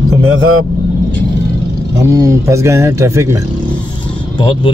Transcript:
तो मेरा साहब हम फंस गए हैं ट्रैफिक में, बहुत बुरे।